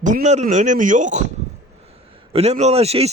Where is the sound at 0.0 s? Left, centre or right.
Right.